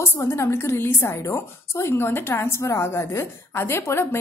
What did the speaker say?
வந்து நம்மளுக்கு ரிலீஸ் ஆயிடும். ஸோ இங்க வந்து டிரான்ஸ்ஃபர் ஆகாது. அதே போல.